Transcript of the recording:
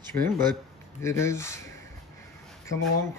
It's been, but it has come along.